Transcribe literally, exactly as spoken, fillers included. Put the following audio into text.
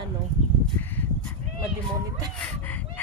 Ano, madimonetize.